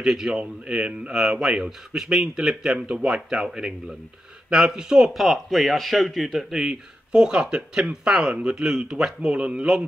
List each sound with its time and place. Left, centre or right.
0.0 s speech: centre
1.1 s a man's voice: centre
6.6 s speech: centre